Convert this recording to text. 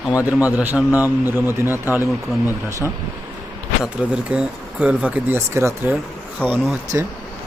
আমাদের মাদ্রাসার নাম নূরে মদিনা তালিমুল কোরআন মাদ্রাসা। ছাত্রদেরকে কোয়েল পাখি দিয়ে আজকে রাত্রে খাওয়ানো হচ্ছে।